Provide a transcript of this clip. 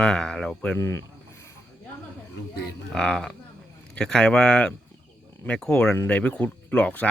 แล้วเพิ่น คล้ายๆว่า แมคโครนั่นได้ไปขุดลอกสระ